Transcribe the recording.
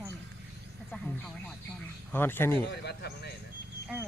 ค่นี้ก็จะให้เขาหอดแค่นี้ ฮอดแค่นี้ ปฏิบัติธรรมข้างในนะ เออ